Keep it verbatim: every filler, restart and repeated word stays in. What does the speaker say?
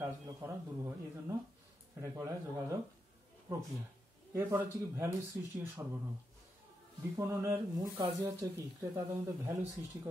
কাজগুলো করা দুরূহ। এই জন্য এটাকে বলা হয় যোগাযোগ প্রক্রিয়া। এরপর হচ্ছে কি ভ্যালু সৃষ্টি ও সরবরাহ। বিপণনের মূল কাজই হচ্ছে কি ক্রেতাদের মধ্যে ভ্যালু সৃষ্টি।